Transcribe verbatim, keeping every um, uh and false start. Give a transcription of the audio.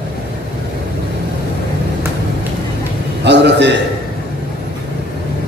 হযরতে।